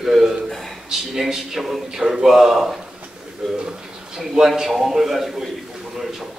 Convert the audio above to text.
진행시켜본 결과 풍부한 경험을 가지고 이 부분을.